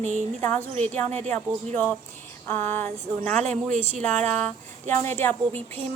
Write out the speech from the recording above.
နေမိသားစုတွေတယောက်နဲ့တယောက်ပိုပြီးတော့ဟိုနားလည်မှုတွေရှိလာတာတယောက်နဲ့တယောက်ပိုပြီးဖေး